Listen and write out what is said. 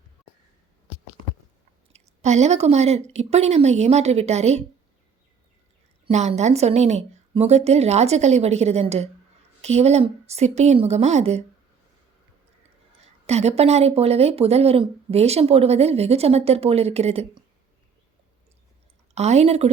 பல்லவகுமாரர் இப்படி நம்மை ஏமாற்றி விட்டாரே. நான் தான் சொன்னேனே, முகத்தில் ராஜகலை வடிகிறதென்று. கேவலம் சிற்பியின் முகமா அது? தகப்பனாரைப் போலவே புதல்வரும் வேஷம் போடுவதில் வெகு சமத்தர் போலிருக்கிறது. ஆயனர்.